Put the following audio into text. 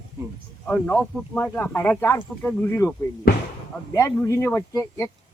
હવે 9 ફૂટમાં એટલે 4.5 ફૂટે દૂધી રોપેલી. હવે બે દૂધીની વચ્ચે એક.